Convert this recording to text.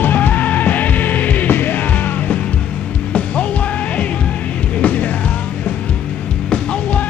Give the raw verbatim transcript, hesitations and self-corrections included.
Away! Away! Yeah. Away!